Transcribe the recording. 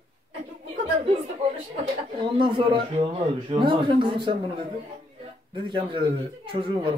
Bu kadar hızlı konuşma ya. Ondan sonra Bir şey olmaz, bir şey olmaz. ne yapacaksın kızım sen bunu dedi. Dedi ki amca dedi, çocuğum var.